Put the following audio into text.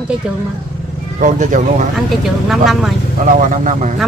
Chay trường mà. Con chay trường luôn hả? Anh chay trường 5 năm rồi. Bao lâu rồi? 5 năm hả?